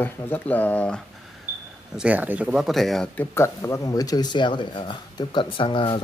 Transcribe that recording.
Nó rất là rẻ để cho các bác có thể tiếp cận, các bác mới chơi xe có thể tiếp cận sang.